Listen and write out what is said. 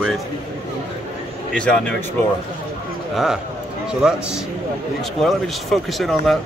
With is our new Explorer. So that's the Explorer. Let me just focus in on that.